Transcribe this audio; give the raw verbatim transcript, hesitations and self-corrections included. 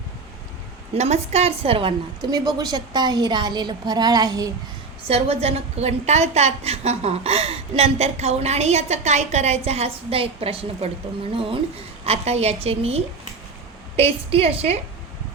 नमस्कार सर्वांना. तुम्ही बघू शकता, हे राहिलेलं फराळ आहे. सर्वजण कंटाळतात नंतर खाऊन आणि याचं काय करायचं हा सुद्धा एक प्रश्न पडतो. म्हणून आता याचे मी टेस्टी असे.